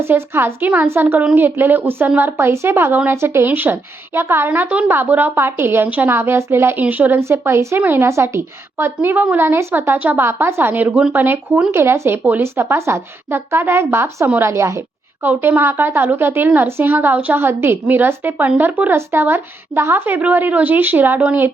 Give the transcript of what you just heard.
तसेच खाजगी माणसांकडून घेतलेले उसनवार पैसे भागवण्याचे टेन्शन या कारणातून बाबूराव पाटील यांच्या नावे असलेल्या इन्शुरन्सचे पैसे मिळण्यासाठी पत्नी व मुलाने स्वतःच्या बापाचा निर्घृणपणे खून केल्याचे पोलीस तपासात धक्कादायक बाब समोर आली आहे. कवठे महांकाळ तालुक्यातील नरसिंह गावच्या हद्दीत मिरज ते पंढरपूर रस्त्यावर 10 फेब्रुवारी रोजी शिराढोण येथील.